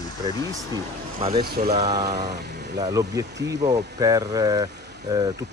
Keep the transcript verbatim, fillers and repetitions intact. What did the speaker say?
Previsti, ma adesso la, la, l'obiettivo per eh, tutti.